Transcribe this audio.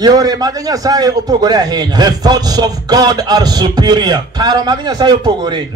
Yore mag Nyasaye opogore ahinya. The thoughts of God are superior. Paro mag Nyasaye opogore.